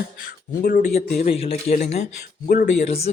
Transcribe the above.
உங்களுடைய தேவைகளை கேளுங்க. உங்களுடைய.